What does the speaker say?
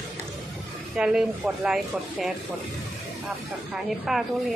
อย่าลืมกดไลค์กดแชร์กด subscribe ให้ป้าทุเรียน